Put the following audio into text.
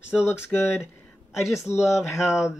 Still looks good. I just love how